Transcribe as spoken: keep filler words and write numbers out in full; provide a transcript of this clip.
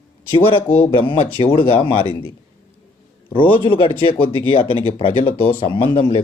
చివరకు బ్రహ్మ చెవుడుగా మారింది. రోజులు గడిచే కొద్దికి అతనికి ప్రజలతో సంబంధం లేకుండా.